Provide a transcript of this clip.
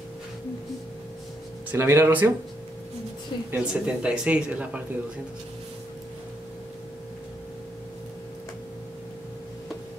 ¿Se la mira, Rocío? Sí. El 76 es la parte de 200.